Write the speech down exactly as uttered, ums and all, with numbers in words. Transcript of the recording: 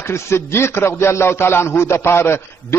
صدیق رضی الله تعالی عنه دپاره.